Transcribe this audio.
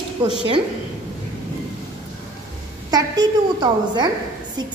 Question 32,6.